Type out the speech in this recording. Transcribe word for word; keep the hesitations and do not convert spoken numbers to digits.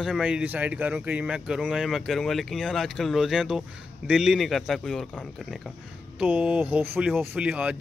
से मैं ये डिसाइड करूँ कि मैं करूँगा या मैं करूँगा, लेकिन यार आजकल रोज़े हैं तो दिल ही नहीं करता कोई और काम करने का। तो होपफुली होपफुली आज।